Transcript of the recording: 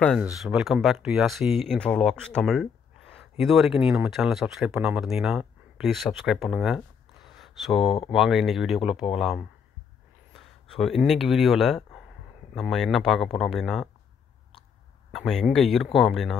Friends, welcome back to Yasi Info Vlogs Tamil. இது வரைக்கும் நீங்கள் நம்ம சேனலை சப்ஸ்கிரைப் பண்ணாமல் இருந்தீங்கன்னா ப்ளீஸ் சப்ஸ்கிரைப் பண்ணுங்கள். ஸோ வாங்க இன்றைக்கி வீடியோக்குள்ளே போகலாம். ஸோ இன்றைக்கி வீடியோவில் நம்ம என்ன பார்க்க போகிறோம் அப்படின்னா, நம்ம எங்கே இருக்கோம் அப்படின்னா,